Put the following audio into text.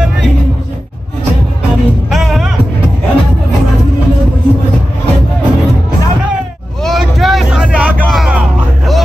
Oje ìsàlẹ̀ àgbà.